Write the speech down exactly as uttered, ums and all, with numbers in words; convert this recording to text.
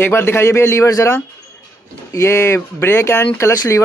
एक बार दिखाइए भैया लीवर ज़रा, ये break and clutch lever.